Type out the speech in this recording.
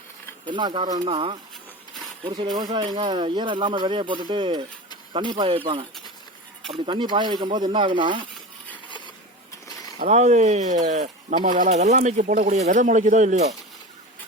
என்ன காரணம்னா, ஒரு சில விவசாயிங்க ஈரம் இல்லாமல் விதையை போட்டுட்டு தண்ணி பாய வைப்பாங்க. அப்படி தண்ணி பாய வைக்கும்போது என்ன ஆகுனா, அதாவது நம்ம வெள்ளாமைக்கு போடக்கூடிய விதை முளைக்குதோ இல்லையோ,